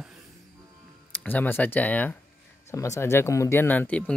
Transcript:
Sama saja ya, sama saja. Kemudian nanti.